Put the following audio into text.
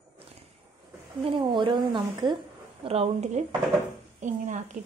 ഇങ്ങനെ ഓരോന്ന് നമുക്ക് റൗണ്ടിൽ ഇങ്ങനെ ആക്കി.